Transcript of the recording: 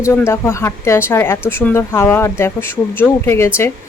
জন দেখো হাঁটতে আসার এত সুন্দর হাওয়া, আর দেখো সূর্য উঠে গেছে।